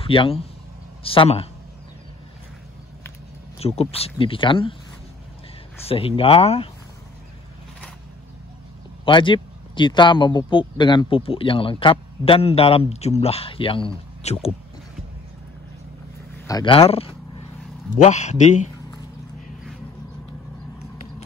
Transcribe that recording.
Yang sama, cukup signifikan, sehingga wajib kita memupuk dengan pupuk yang lengkap dan dalam jumlah yang cukup agar buah di